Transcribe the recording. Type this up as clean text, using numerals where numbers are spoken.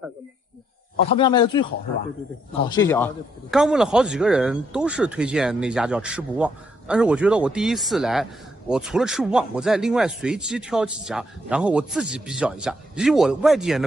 哦，他们家卖的最好是吧？对对对。好，谢谢啊。刚问了好几个人，都是推荐那家叫吃不忘，但是我觉得我第一次来，我除了吃不忘，我再另外随机挑几家，然后我自己比较一下，以我外地人的。